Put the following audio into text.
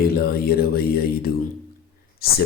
2025.